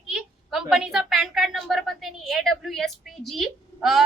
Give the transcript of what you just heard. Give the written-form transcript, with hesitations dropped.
की कंपनीचा pan card number पण त्यांनी AWSPG.